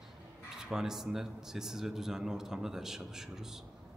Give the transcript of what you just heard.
Kütüphanesinde sessiz ve düzenli ortamda ders çalışıyoruz.